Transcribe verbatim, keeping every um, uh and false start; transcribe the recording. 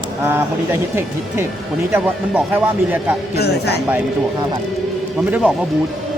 อ่าคนนี้จะ hit text hit text คนนี้จะมันบอกแค่ว่ามี rear guard เกรดหนึ่งสามใบมันจะบวกห้าพันมันไม่ได้บอกว่า boost.